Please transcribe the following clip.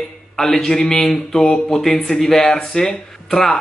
Alleggerimento, potenze diverse. Tra